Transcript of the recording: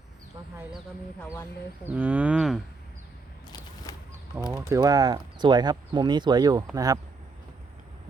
ป่าไผ่แล้วก็มีเถาวัลย์เลย อืม โอ้ถือว่าสวยครับ มุมนี้สวยอยู่นะครับ